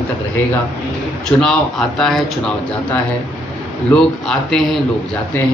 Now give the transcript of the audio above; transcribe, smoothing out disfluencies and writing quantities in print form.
तक रहेगा। चुनाव आता है, चुनाव जाता है, लोग आते हैं, लोग जाते हैं।